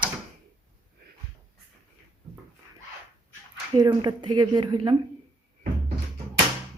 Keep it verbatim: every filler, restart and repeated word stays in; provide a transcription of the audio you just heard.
এই রুমটার থেকে বের হইলাম।